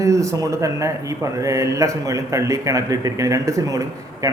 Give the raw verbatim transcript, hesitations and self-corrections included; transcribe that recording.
ദിവസം കൊണ്ട് തന്നെ ഈ പറഞ്ഞ എല്ലാ സിനിമകളും തള്ളി കിണറ്റിലിട്ടിരിക്കുകയാണ്. രണ്ട് സിനിമകളും.